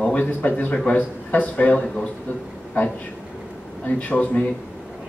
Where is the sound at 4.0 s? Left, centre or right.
Left.